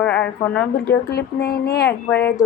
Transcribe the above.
আর কোনো video clip নেইনি, একবারে।